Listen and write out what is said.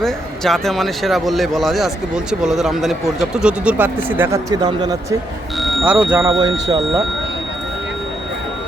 যাতে মানে সেরা বললেই বলা যায়। আজকে বলছি বলদের আমদানি পর্যাপ্ত, যতদূর পারতেছি দেখাচ্ছি, দাম জানাচ্ছি, আরও জানাবো ইনশাআল্লাহ।